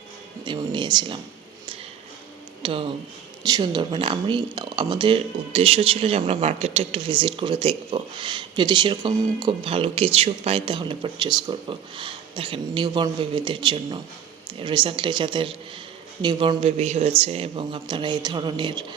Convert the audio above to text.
এবং নিয়েছিলাম। তো সুন্দর, মানে আমাদের উদ্দেশ্য ছিল যে আমরা মার্কেটটা একটু ভিজিট করে দেখব, যদি সেরকম খুব ভালো কিছু পাই তাহলে পারচেস করব। দেখেন নিউবর্ন বেবিদের জন্য, রিসেন্টলি যাদের নিউবর্ন বেবি হয়েছে এবং আপনারা এই ধরনের।